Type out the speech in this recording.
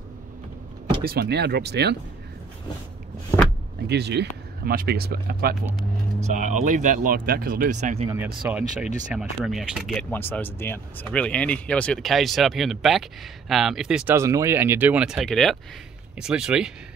This one now drops down and gives you a much bigger platform. So I'll leave that like that because I'll do the same thing on the other side and show you just how much room you actually get once those are down. So really handy. You obviously got the cage set up here in the back. If this does annoy you and you do want to take it out, it's literally